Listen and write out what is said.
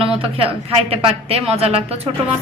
মতো খাইতে পারতে, মজা লাগতো। ছোট মাছ।